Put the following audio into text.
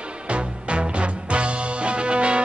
(no speech)